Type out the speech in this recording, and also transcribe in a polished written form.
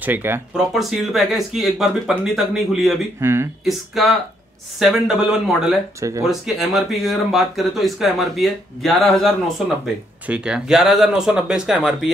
ठीक है। Proper sealed pack है, इसकी एक बार भी पन्नी तक नहीं खुली है अभी। इसका 711 मॉडल है। और इसके एमआरपी की अगर हम बात करें तो इसका एमआरपी है 11,990। ठीक है। 11,990 इसका एमआरपी।